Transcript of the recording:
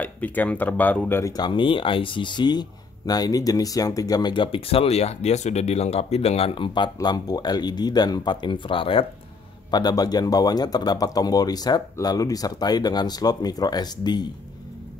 IP cam terbaru dari kami, ICC. Nah, ini jenis yang 3 megapiksel ya. Dia sudah dilengkapi dengan 4 lampu LED dan 4 infrared. Pada bagian bawahnya terdapat tombol reset, lalu disertai dengan slot micro SD.